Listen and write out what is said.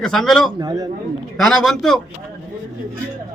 సమ్మెలో తన వంతు.